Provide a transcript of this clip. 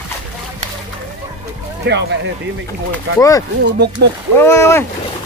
Theo mẹ thì tí mình cũng ngồi. Ôi, bục bục. Ôi ôi.